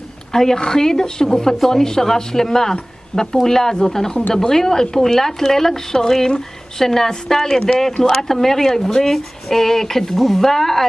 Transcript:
היחיד שגופתו נשארה שלמה בפעולה הזאת. אנחנו מדברים על פעולת ליל הגשרים שנעשתה על ידי תנועת המרי העברי כתגובה.